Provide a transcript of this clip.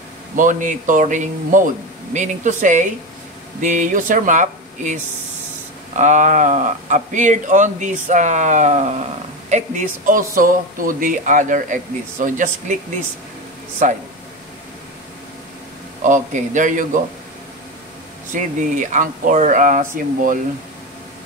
Monitoring mode. Meaning to say, the user map is appeared on this ECDIS also to the other ECDIS. So just click this side. Okay, there you go. See the anchor symbol.